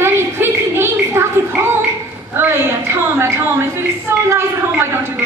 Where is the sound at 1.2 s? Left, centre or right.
Right.